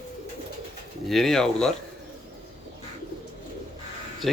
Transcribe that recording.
Yeni yavrular.